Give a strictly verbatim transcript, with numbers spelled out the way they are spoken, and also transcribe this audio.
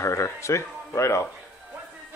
Hurt her. See? Right out.